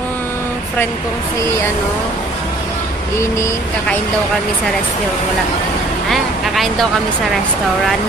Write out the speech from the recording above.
Friend kong si ano, Ini, kakain daw kami sa restaurant. Wala. Ah, kakain daw kami sa restaurant.